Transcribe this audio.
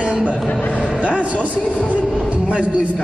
Caramba. Tá? Só se fazer mais dois.